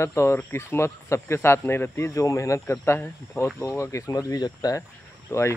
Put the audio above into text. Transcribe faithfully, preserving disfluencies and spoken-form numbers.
और किस्मत सबके साथ नहीं रहती है, जो मेहनत करता है बहुत लोगों का किस्मत भी जगता है। तो आई।